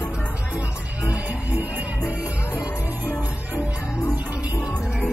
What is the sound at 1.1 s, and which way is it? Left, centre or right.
Music, right.